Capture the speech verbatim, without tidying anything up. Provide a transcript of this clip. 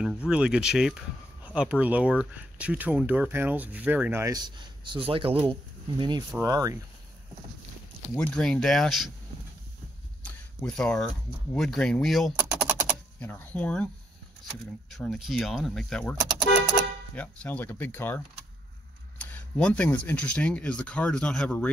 In really good shape. Upper, lower, two-tone door panels, very nice. This is like a little mini Ferrari. Wood grain dash with our wood grain wheel and our horn. Let's see if we can turn the key on and make that work. Yeah, sounds like a big car. One thing that's interesting is the car does not have a